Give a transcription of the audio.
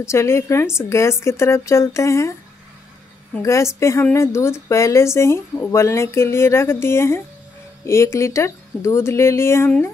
तो चलिए friends, gas की तरफ चलते हैं। गैस पे हमने दूध पहले से ही उबलने के लिए रख दिए हैं। 1 लीटर दूध ले लिए हमने।